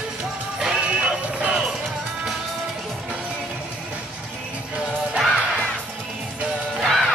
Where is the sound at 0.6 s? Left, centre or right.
Centre.